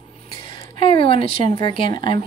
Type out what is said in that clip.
Hi everyone, it's Jennifer again. I'm